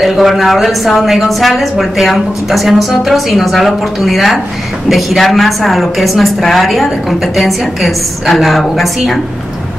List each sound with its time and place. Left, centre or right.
0.0 s a woman's voice: centre